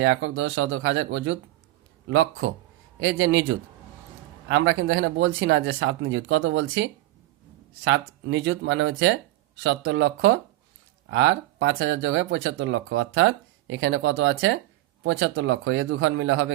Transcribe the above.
একক, দশ, শতক, হাজার, অযুত, লক্ষ। এই যে নিযুত, আমরা কিন্তু এখানে বলছি না যে 7 নিযুত, কত বলছি? 7 নিযুত মানে হচ্ছে 70 লক্ষ, আর 5000 যোগ হয় 75 লক্ষ, অর্থাৎ এখানে কত আছে? 75 লক্ষ। এ দুঘর মিলে হবে।